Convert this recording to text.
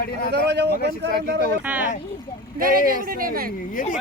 दरवाजा ओपन करा, दरवाजा. हा. दरवाजा उघडून ये बाहेर.